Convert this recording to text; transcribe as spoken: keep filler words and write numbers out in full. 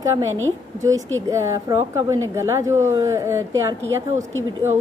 का मैंने जो इसके फ्रॉक का मैंने गला जो तैयार किया था उसकी।